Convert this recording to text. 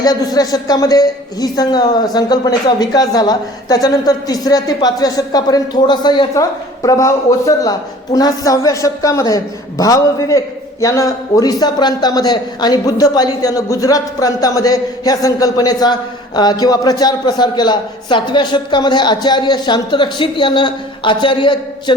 पहिल्या दुसऱ्या शतकामध्ये ही संकल्पनेचा विकास झाला. त्याच्यानंतर तिसऱ्या ते पाचव्या शतकापर्यंत थोडासा याचा प्रभाव ओसरला. पुन्हा सहाव्या शतकामध्ये भावविवेक यानं ओरिसा प्रांतामध्ये आणि बुद्धपालित यानं गुजरात प्रांतामध्ये ह्या संकल्पनेचा किंवा प्रचार प्रसार केला. सातव्या शतकामध्ये आचार्य शांतरक्षित यानं आचार्य